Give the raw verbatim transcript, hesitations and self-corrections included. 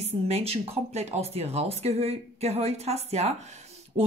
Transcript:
Menschen komplett aus dir rausgeheult hast, ja.